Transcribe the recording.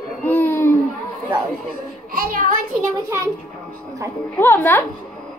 Mmm. That was good. Elliot, I want to number 10. Okay. What, man?